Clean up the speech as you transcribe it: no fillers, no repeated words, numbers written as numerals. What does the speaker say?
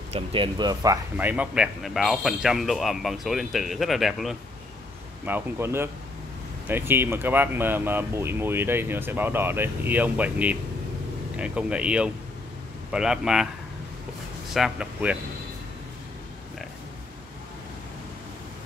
Tầm tiền vừa phải, máy móc đẹp này, báo phần trăm độ ẩm bằng số điện tử rất là đẹp luôn. Báo không có nước. Đấy, khi mà các bác mà bụi mùi ở đây thì nó sẽ báo đỏ đây, ion 7000. Đấy, công nghệ ion plasma sáp độc quyền. Đấy.